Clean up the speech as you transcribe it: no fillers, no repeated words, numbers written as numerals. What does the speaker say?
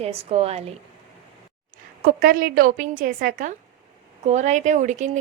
చేసుకోవాలి. Cooker lid open చేశాక కూర అయితే ఉడికింది.